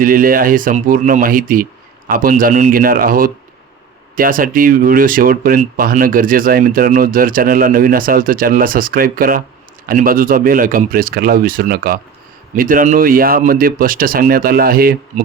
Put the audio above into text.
दिलेले आहे. संपूर्ण माहिती आपण जाणून घेणार आहोत. त्यासाठी व्हिडिओ शेवटपर्यंत पाहणं गरजेचं आहे. मित्रांनो, जर चॅनलला नवीन असाल तर चॅनलला सबस्क्राईब करा आणि बाजूचा bell icon press करायला विसरू नका. मित्रांनो, यामध्ये स्पष्ट सांगण्यात आलं आहे.